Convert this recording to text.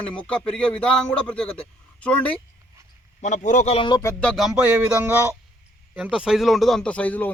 మొక్క పెరిగే విధానం కూడా ప్రత్యేకత. చూడండి, మన పూర్వకాలంలో పెద్ద గంప ఏ విధంగా ఎంత సైజులో ఉంటుందో అంత సైజులో.